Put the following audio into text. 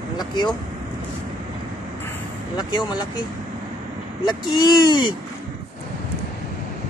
Ang laki oh. Malaki oh, malaki. Laki!